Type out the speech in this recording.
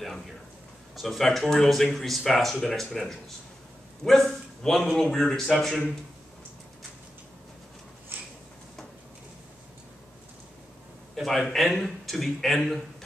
Down here. So factorials increase faster than exponentials. With one little weird exception. If I have n to the n